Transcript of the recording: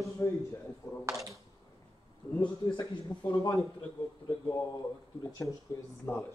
Wyjdzie. Buforowanie. Może tu jest jakieś buforowanie, które ciężko jest znaleźć.